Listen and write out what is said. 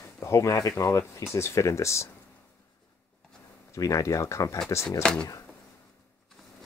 The whole Mavic and all the pieces fit in this. Give you an idea how compact this thing is when you.